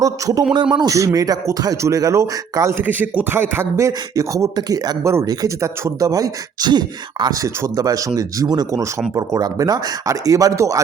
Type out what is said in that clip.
ছোট মনের মানুষ। সেই মেয়েটা কোথায় চলে গেল, কাল থেকে সে কোথায় থাকবে, এ খবরটা কি একবারও রেখেছে তার ছোদ্দা ভাই? ছি, আর সে ছোদ্দা ভাইয়ের সঙ্গে জীবনে কোনো সম্পর্ক রাখবে না। আর এ বাড়িতেও।